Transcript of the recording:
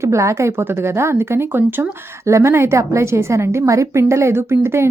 Black అయిపోతుంది కదా, అందుకని కొంచెం లెమన్ అయితే అప్లై చేశానండి. మరి పిండలేదు, పిండితే.